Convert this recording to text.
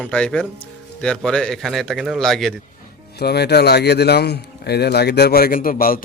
টাইপের। দেওয়ার পরে এখানে এটা কিন্তু লাগিয়ে দিই। তো আমি এটা লাগিয়ে দিলাম। এই যে লাগিয়ে দেওয়ার পরে কিন্তু বাল্বটা।